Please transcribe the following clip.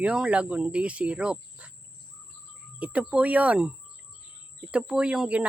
Yung Lagundi syrup. Ito po yon. Ito po yung